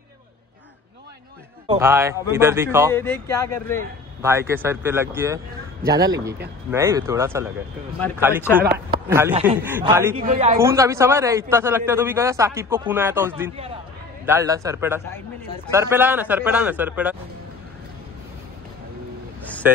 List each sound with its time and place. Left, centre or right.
1.7 s a man's voice: centre
2.9 s speech: centre
4.2 s a man's voice: centre
10.2 s a woman's voice: right
10.6 s a man's voice: centre
19.6 s speech: centre